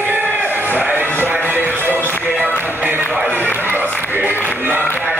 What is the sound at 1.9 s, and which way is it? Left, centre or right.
Music, left.